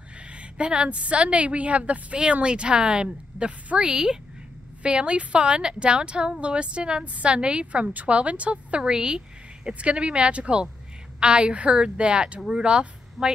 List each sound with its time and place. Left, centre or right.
0.3 s a woman's voice: right
7.8 s a woman's voice: right
8.8 s speech: centre
9.7 s a woman's voice: right